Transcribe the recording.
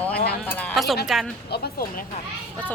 น้ำปลาร้า ผสมกัน เอาผสมเลยค่ะ